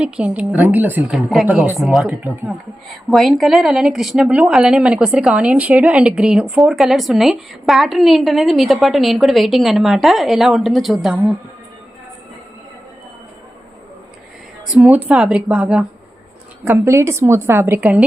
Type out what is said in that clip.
ఏంటండి? రంగీలా సిల్క్ అండి, కొత్తగా వస్తుంది మార్కెట్ లోకి. వైన్ కలర్, అలానే కృష్ణ బ్లూ, అలానే మనకి వచ్చరికి onion shade and green, four colours ఉన్నాయి. ప్యాటర్న్ ఏంటనేది మీతో పాటు నేను కూడా వెయిటింగ్ అనమాట. ఎలా ఉంటుందో చూద్దాము. స్మూత్ ఫ్యాబ్రిక్, బాగా complete smooth fabric అండి.